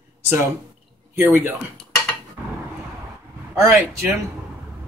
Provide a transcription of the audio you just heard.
So here we go. All right, Jim.